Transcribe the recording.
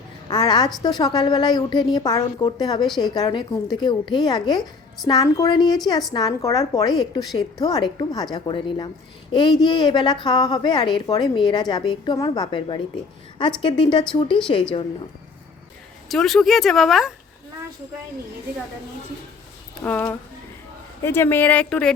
আর আজ তো সকালবেলায় উঠে নিয়ে পালন করতে হবে, সেই কারণে ঘুম থেকে উঠেই আগে স্নান করে নিয়েছি। আর স্নান করার পরেই একটু সেদ্ধ আর একটু ভাজা করে নিলাম। এই দিয়েই এবেলা খাওয়া হবে। আর এরপরে মেয়েরা যাবে একটু আমার বাপের বাড়িতে, আজকের দিনটা ছুটি সেই জন্য। চুল শুকিয়েছে বাবা? না, শুকায়নি, এই যে গাদা নিয়েছি। ও, এই যে মেয়েরা একটু রেডি।